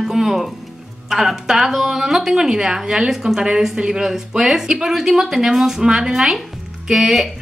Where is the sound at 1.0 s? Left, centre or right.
Centre.